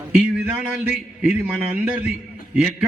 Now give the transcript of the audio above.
ఈ విధానాలది, ఇది మన అందరిది. ఎక్కడ.